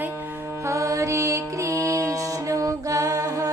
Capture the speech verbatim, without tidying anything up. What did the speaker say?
Hare Krishna.